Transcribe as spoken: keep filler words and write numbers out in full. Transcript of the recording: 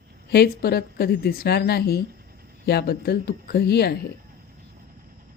हेच परत कधी दिसणार नाही याबद्दल दुःखही आहे.